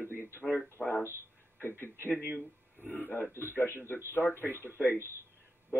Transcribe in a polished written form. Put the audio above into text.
The entire class can continue discussions that start face-to-face, but